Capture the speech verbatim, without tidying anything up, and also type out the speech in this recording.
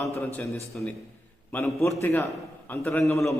రూపాంతరం చెందిస్తుంది. మనం పూర్తిగా అంతరంగంలో.